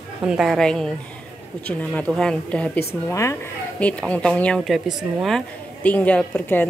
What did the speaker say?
Mentereng. Puji nama Tuhan, udah habis semua. Ini tong-tongnya udah habis semua, tinggal berganti.